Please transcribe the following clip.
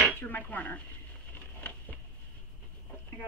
through my corner. I got